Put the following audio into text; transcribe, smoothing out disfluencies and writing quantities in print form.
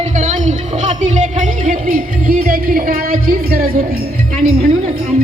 आंबेडकरांनी हाती लेखणी घेतली, ही देखील काळाचीच गरज होती आणि म्हणूनच.